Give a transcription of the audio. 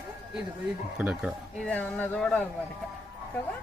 ఇదిగో ఇది. ఇక్కడ. ఇదేమన్నా చూడాలి మరి కదా.